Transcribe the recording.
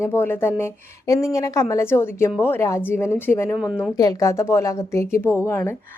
പോലെ തന്നെ എന്നിങ്ങനെ കമല ചോദിക്കുമ്പോൾ രാജീവനും ശിവനും ഒന്നും കേൾക്കാത്ത പോലെ അകത്തേക്ക് പോവുകയാണ്.